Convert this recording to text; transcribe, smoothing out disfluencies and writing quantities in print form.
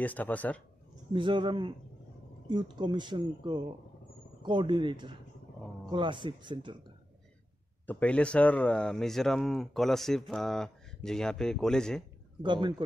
S Thapa sir, Mizoram youth commission को coordinator, Kolasib centre का। तो पहले सर मिजोरम कोलासिब जो यहाँ पे कॉलेज है, गवर्नमेंट।